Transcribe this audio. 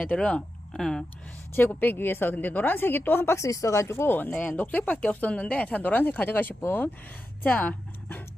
애들은 재고 빼기 위해서. 근데 노란색이 또 한 박스 있어가지고, 네, 녹색밖에 없었는데, 자, 노란색 가져가실 분. 자.